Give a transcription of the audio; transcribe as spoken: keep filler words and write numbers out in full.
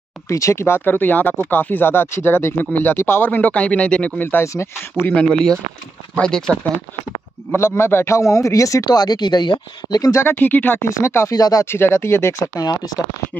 पीछे की बात करूँ तो यहाँ पे आपको काफ़ी ज़्यादा अच्छी जगह देखने को मिल जाती है। पावर विंडो कहीं भी नहीं देखने को मिलता है इसमें, पूरी मैनुअली है भाई, देख सकते हैं। मतलब मैं बैठा हुआ हूँ, ये सीट तो आगे की गई है, लेकिन जगह ठीक ही ठाक थी इसमें, काफ़ी ज़्यादा अच्छी जगह थी। ये देख सकते हैं आप इसका।